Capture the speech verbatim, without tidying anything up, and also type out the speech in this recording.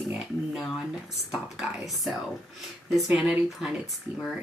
It non-stop, guys. So this Vanity Planet steamer.